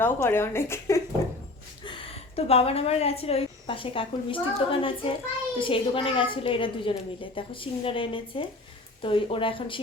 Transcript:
করে অনেক। তো বাবান আমার গেছিলো ওই পাশে কাকুর মিষ্টির দোকান আছে, তো সেই দোকানে গেছিলো এরা দুজনে মিলে। দেখো সিঙ্গারা এনেছে, তো ওরা এখন।